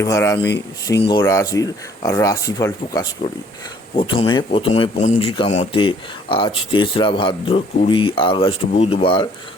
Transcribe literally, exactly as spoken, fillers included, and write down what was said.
এবার আমি সিংহ রাশির আর রাশিফল প্রকাশ করি। প্রথমে প্রথমে পঞ্জিকা মতে আজ তেসরা ভাদ্র কুড়ি আগস্ট বুধবার।